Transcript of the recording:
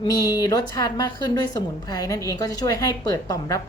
มีรสชาติมากขึ้นด้วยสมุนไพรนั่นเองก็จะช่วยให้เปิดต่อมรับ